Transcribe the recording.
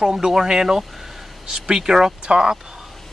Chrome door handle, speaker up top.